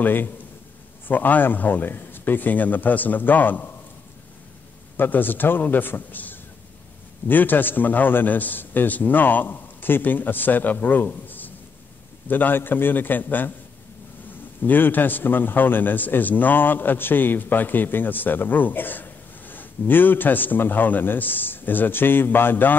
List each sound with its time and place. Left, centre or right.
0.0 s a man's voice: left
4.9 s a man's voice: left
11.2 s a sound: left
12.3 s a man's voice: left
14.6 s a man's voice: left